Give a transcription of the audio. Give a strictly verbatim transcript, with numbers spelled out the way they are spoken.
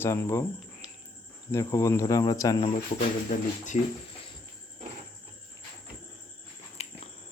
জানবো। দেখো বন্ধুরা, আমরা চার নম্বর প্রকারভেদটা লিখছি।